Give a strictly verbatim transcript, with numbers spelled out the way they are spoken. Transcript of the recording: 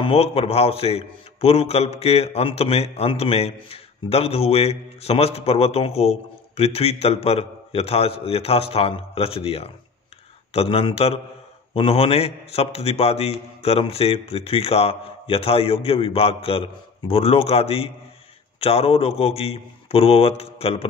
अमोघ प्रभाव से पूर्व कल्प के अंत में अंत में दग्ध हुए समस्त पर्वतों को पृथ्वी तल पर यथा यथास्थान रच दिया। तदनंतर उन्होंने सप्तदीपादि कर्म से पृथ्वी का यथा योग्य विभाग कर भूर्लोकादि चारों लोकों की पूर्ववत कल्पना।